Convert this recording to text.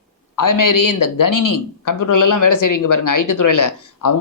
அதுமாரி இந்த கணினி கம்ப்யூட்டர்லலாம் வேலை செய்கிறீங்க பாருங்கள், ஐடி துறையில், அவங்க.